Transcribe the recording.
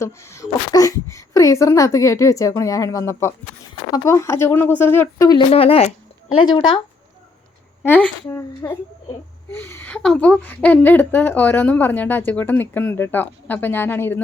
ഒക്കെ ഫ്രീസറിനകത്ത് കയറ്റി വെച്ചേക്കണം ഞാൻ വന്നപ്പോൾ. അപ്പോൾ അച്ചുകൂട്ടിന് കുസൃതി ഒട്ടുമില്ലല്ലോ അല്ലേ? അല്ലേ ചൂട്ടാ? അപ്പോൾ എന്റെ അടുത്ത് ഓരോന്നും പറഞ്ഞുകൊണ്ട് അച്ചുകൂട്ടൻ നിൽക്കുന്നുണ്ട് കേട്ടോ. അപ്പോൾ ഞാനാണ് ഇരുന്ന്.